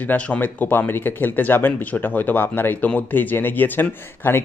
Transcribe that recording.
সমেত Copa America খেলতে যাবেন। বিষয়টা হয়তো বা আপনারা ইতোমধ্যেই জেনে গিয়েছেন। খানিক।